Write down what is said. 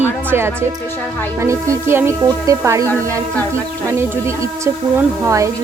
ইচ্ছে আছে, মানে কি কি আমি করতে পারিনি আর কি কি মানে যদি ইচ্ছে পূরণ হয়।